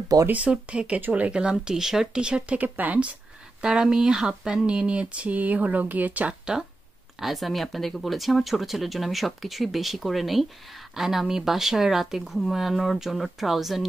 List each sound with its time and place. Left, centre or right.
0.3 s speech: right
2.6 s speech: right
3.6 s speech: centre
7.2 s speech: centre